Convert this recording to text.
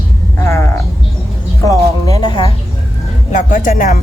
กลองเนี่ยนะคะ เราก็จะนำ